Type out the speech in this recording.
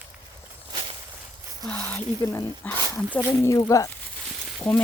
이거는 안 자른 이유가 봄에.